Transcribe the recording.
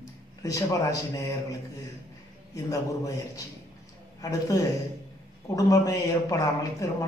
ரிஷபராசி நேயர்களுக்கு இந்த குரு பயிற்சி. அடுத்து குடும்பமே ஏற்படாமல் திருமணம்.